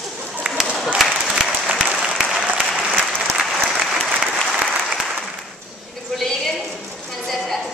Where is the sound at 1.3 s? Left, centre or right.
Centre.